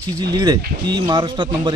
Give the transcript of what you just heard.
जी lead आहे ती महाराष्ट्रात नंबर.